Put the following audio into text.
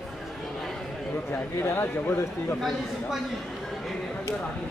ये जैकेट है ना, जबरदस्ती का।